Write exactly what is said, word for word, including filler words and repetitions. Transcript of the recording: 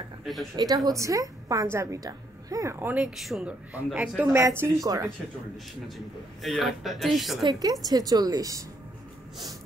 এটা হচ্ছে পাঞ্জাবিটা, হ্যাঁ অনেক সুন্দর, একদম ম্যাচিং করা। আটত্রিশ থেকে ছেচল্লিশ।